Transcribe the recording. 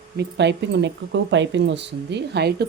మీకు piping, neck piping వస్తుంది. Height.